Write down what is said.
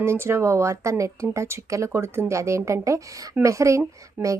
సంబంధించిన ఓ వార్త నెట్టింట చిక్కెలు కొడుతుంది. అదేంటంటే మెహరీన్.